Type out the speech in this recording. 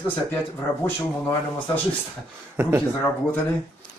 Опять в рабочего мануального массажиста. Руки заработали.